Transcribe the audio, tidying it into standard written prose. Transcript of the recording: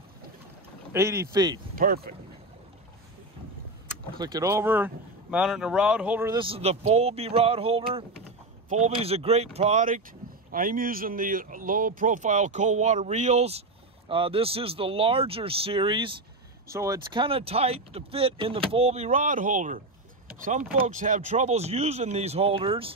80 feet, perfect. Click it over, mount it in a rod holder. This is the Folbe rod holder. Folbe is a great product. I'm using the low profile cold water reels. This is the larger series, so it's kind of tight to fit in the Folbe rod holder. Some folks have troubles using these holders.